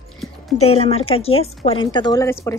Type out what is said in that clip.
De la marca Guess, $40 por